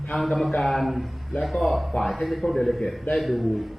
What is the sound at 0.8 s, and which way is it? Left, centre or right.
A man's voice, centre.